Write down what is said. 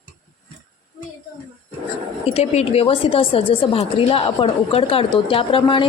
इथे पीठ व्यवस्थित असं जसं भाकरीला आपण उकड काढतो त्याप्रमाणे.